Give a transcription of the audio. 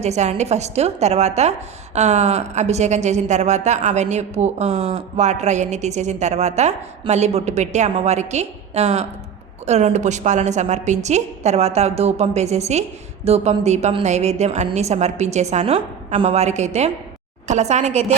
చేశానండి ఫస్ట్. తర్వాత అభిషేకం చేసిన తర్వాత అవన్నీ వాటర్ అవన్నీ తీసేసిన తర్వాత మళ్ళీ బొట్టు పెట్టి అమ్మవారికి రెండు పుష్పాలను సమర్పించి తర్వాత ధూపం వేసేసి ధూపం దీపం నైవేద్యం అన్నీ సమర్పించేశాను అమ్మవారికి అయితే. కలసానికైతే.